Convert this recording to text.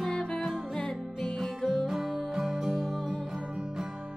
Never let me go.